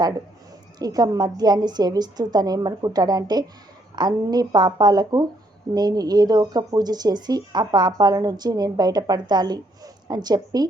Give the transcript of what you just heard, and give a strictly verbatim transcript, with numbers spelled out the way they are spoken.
ఇక మద్యాన్ని సేవిస్తూ తను ఏమనుకుంటాడంటే, అన్ని పాపాలకు నేను ఏదో ఒక పూజ చేసి ఆ పాపాల నుంచి నేను బయటపడతాలి అని చెప్పి.